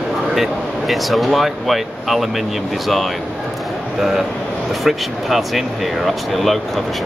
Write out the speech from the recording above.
It's a lightweight aluminium design. The friction pads in here are actually a low coefficient.